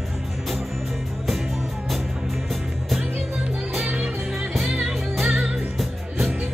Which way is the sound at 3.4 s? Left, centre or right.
Right.